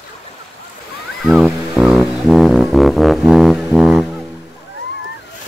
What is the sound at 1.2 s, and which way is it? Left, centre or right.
Music, centre.